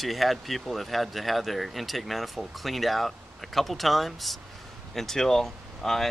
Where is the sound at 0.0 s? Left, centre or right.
Centre.